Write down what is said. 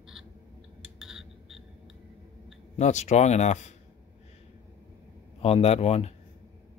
Not strong enough on that one.